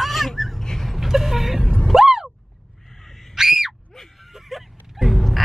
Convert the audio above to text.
Woo!